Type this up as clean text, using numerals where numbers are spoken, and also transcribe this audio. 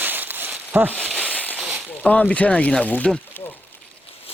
Ha. Aha bir tane yine buldum.